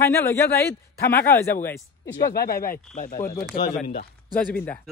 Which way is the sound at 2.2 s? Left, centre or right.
Left.